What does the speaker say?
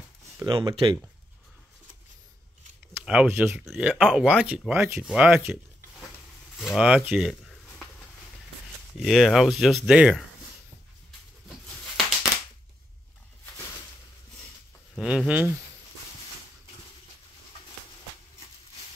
Put it on my table. I was just, yeah, oh, watch it, watch it, watch it. Watch it. Yeah, I was just there. Mm-hmm.